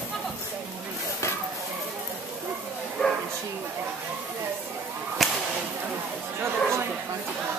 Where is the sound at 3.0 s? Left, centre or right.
Centre.